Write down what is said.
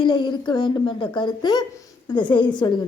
இருக்க வேண்டும் என்ற கருத்து இந்த செய்தி சொல்கின்றது.